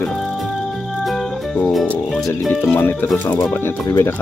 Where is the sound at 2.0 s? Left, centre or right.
Centre.